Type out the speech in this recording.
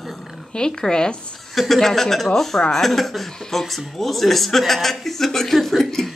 Hey, Chris. Got your bullfrog. Poke some holes in his back so it can breathe.